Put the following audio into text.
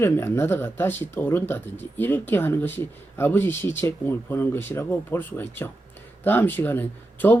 이름이 안 나다가 다시 떠오른다든지 이렇게 하는 것이 아버지 시체궁을 보는 것이라고 볼 수가 있죠. 다음 시간에.